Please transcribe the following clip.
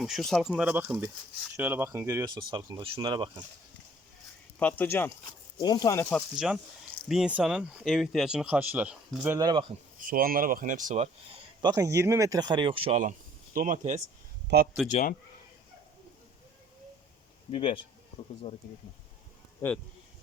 Şu salkımlara bakın bir. Şöyle bakın, görüyorsunuz salkımları. Şunlara bakın. Patlıcan. 10 tane patlıcan bir insanın ev ihtiyacını karşılar. Biberlere bakın. Soğanlara bakın, hepsi var. Bakın 20 metrekare yok şu alan. Domates, patlıcan, biber. Çok hızlı hareket etme. Evet.